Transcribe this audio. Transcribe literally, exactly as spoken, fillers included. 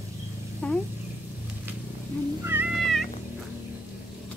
Đấy.